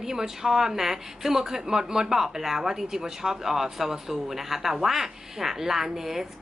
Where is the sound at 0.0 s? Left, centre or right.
Centre.